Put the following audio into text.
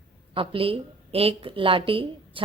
आपली एक लाटी.